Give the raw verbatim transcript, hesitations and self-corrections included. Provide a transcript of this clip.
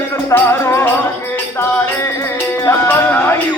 தாரோ. எப்ப நாய்.